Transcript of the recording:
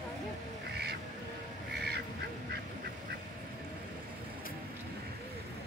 (no speech)